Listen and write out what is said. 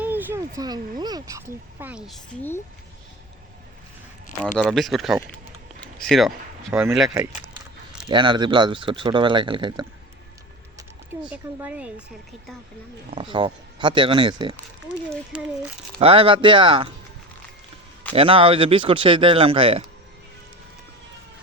এইসব জানি না, খালি পাইছি। ও ধরো বিস্কুট খাও, সিরো সবাই মিলে খাই। Energy plus biscuit ছোটবেলায় খালি খাইতাম। তুমি তো এখন বড় হয়ে গেছে, আর খেতে হবে না। ও, খাও। ফাতিয়া কোনে গেছে? ওই যে ওইখানে। হাই ফাতিয়া, এ না ওই যে বিস্কুট শেষ দিলাম খাইয়ে।